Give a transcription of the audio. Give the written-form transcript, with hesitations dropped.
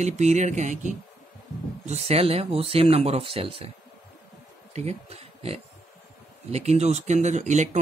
Period क्या है कि जो सेल है वो same number of sales है, ठीक है, लेकिन जो उसके अंदर जो इलेक्ट्रॉन।